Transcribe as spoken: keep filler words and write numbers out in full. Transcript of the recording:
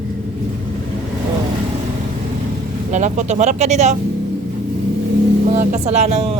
Oh. Nanako to. Harap ka dito. Mga kasalanang.